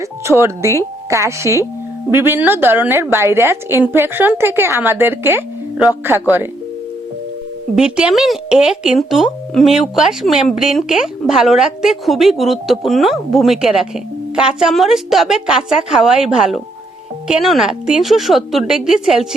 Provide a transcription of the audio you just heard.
সর্দি, কাশি, বিভিন্ন ধরনের ভাইরাস ইনফেকশন থেকে আমাদেরকে রক্ষা করে। ভিটামিন এ কিন্তু মিউকাস মেমব্রেনকে ভালো রাখতে খুবই গুরুত্বপূর্ণ ভূমিকা রাখে। কাঁচামরিচ তবে কাঁচা খাওয়াই ভালো, কেননা 370 ডিগ্রি।